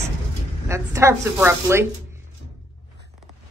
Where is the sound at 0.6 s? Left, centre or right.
Centre.